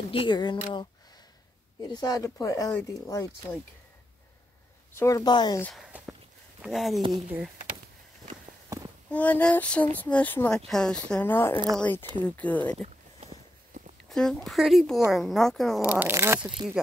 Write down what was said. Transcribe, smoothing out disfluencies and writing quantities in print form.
Deer, and well, he decided to put LED lights like sort of by his radiator. Well, I know since most of my posts, they're not really too good. They're pretty boring, not gonna lie, unless if you guys.